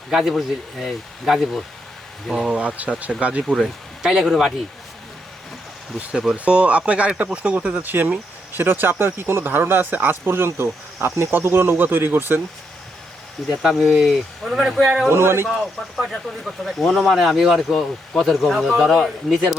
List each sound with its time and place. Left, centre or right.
0.1 s speech: centre
2.4 s speech: centre
4.0 s speech: centre
6.1 s speech: centre; by 12.4 s right
13.5 s speech: centre
14.8 s speech: centre
15.1 s speech: right
15.4 s speech: centre